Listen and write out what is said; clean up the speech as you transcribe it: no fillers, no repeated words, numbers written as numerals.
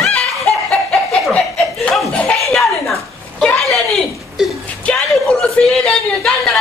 I ɲa na. Kele ni. Kele kurusi le ni. Tandara.